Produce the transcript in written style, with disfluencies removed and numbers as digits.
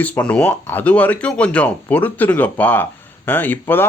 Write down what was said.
பண்ணுவோம். அது வரைக்கும் கொஞ்சம் பொறுத்துருங்கப்பா. இப்போதான்.